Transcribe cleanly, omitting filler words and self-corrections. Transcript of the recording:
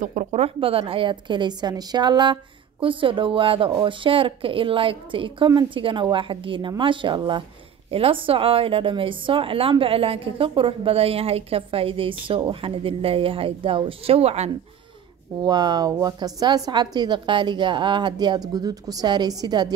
Qurqurux badan ayaad ka heleysaan insha Allah. Kusoo dhawaada oo share-ka iyo like-ta iyo commentigana waa xaggiina, maasha Allah. Ila soco, ila dhameyso, cilaanba cilaanka ka qurux badan yahay ka faa-iideyso. Waxaan idin leeyahay daawasho wacan. Waa kasta asxaabteyda qaaliga ah, haddii aad guduud ku saareysid haddii.